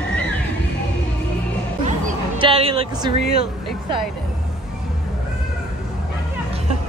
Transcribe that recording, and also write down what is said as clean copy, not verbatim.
Daddy looks real excited.